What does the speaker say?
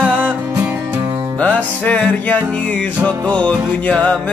Να σεριανίζω το ντουνιά.